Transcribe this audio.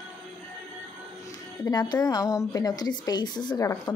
ഇതിനകത്ത് പിന്നെ ഒത്തിരി സ്പേസസ് കിടക്കുന്നു.